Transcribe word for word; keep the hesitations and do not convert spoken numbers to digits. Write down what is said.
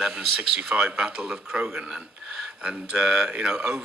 eleven sixty-five Battle of Crogen, and, and uh, you know, over.